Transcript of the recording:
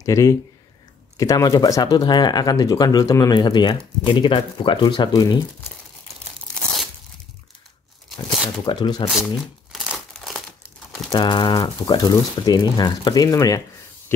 Jadi kita mau coba satu, saya akan tunjukkan dulu teman-teman satu ya. Ini kita buka dulu satu ini. Kita buka dulu satu ini. Kita buka dulu seperti ini. Nah, seperti ini teman ya.